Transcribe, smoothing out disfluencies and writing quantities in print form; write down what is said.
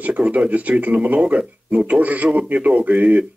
Да, действительно много, но тоже живут недолго. И